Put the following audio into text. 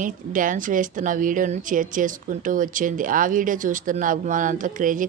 Dance వేస్తున్న వీడియోను share చేసుకుంటూ వచ్చింది. ఆ వీడియో చూస్తున్న అభిమానులంతా క్రేజీ.